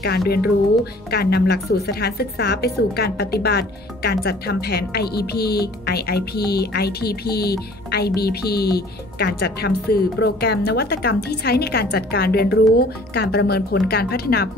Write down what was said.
การเรียนรู้ การนำหลักสูตรสถานศึกษาไปสู่การปฏิบัติ การจัดทำแผน IEP IIP ITP IBP การจัดทำสื่อโปรแกรมนวัตกรรมที่ใช้ในการจัดการเรียนรู้ การประเมินผลการพัฒนา